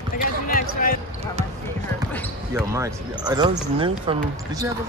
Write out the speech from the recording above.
I got you next, right? Yo, Mike, are those new from? Did you have those?